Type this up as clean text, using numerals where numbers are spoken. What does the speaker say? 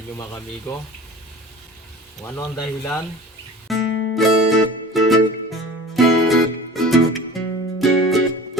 Inyo mga amigo kung ano ang dahilan.